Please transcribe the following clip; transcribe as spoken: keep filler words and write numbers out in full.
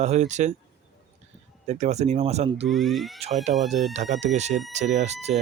হয়েছে। দেখতে পাচ্ছেন ইমাম হাসান দুই ছয়টা বাজে ঢাকা থেকে ছেড়ে আসছে।